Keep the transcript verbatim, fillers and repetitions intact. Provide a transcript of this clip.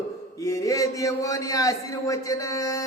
ये रे देवनी आशीर्वचन.